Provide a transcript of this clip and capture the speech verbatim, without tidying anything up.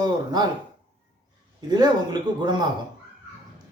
ஒரு நாள் இதில் உங்களுக்கு குணமாகும்.